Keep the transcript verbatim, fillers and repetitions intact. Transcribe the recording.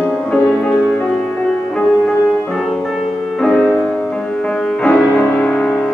(no speech)